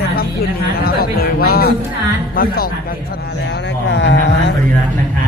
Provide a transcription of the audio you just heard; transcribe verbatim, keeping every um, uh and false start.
ค่ำคืนนี้นะคะบอกเลยว่า มาส่องกันชัดแล้วนะคะ บ้านบริรักษ์นะคะ